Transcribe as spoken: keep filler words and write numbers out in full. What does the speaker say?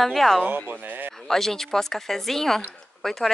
Canavial. Ó, gente, pós-cafezinho, oito horas.